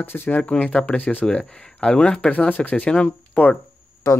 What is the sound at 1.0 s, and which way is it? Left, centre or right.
Speech, left.